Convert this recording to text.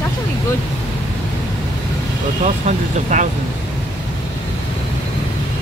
Actually good. It costs hundreds of thousands.